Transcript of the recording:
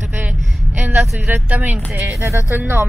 Che è andato direttamente, le ha dato il nome.